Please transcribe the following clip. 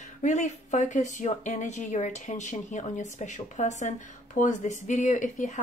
Really focus your energy, your attention here on your special person. Pause this video if you have.